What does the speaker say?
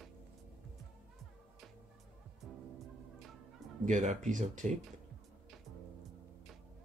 Get that piece of tape.